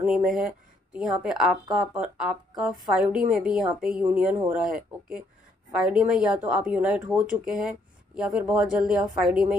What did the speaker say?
में है, तो यहाँ पे आपका 5D में भी यहाँ पे यूनियन हो रहा है। ओके, 5D में या तो आप यूनाइट हो चुके हैं या फिर बहुत जल्दी आप 5D में।